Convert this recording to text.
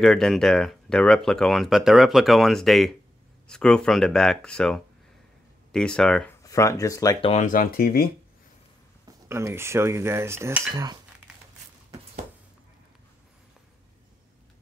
Than the replica ones, but the replica ones, they screw from the back, so these are front just like the ones on TV. Let me show you guys this now.